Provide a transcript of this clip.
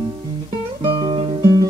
(no speech)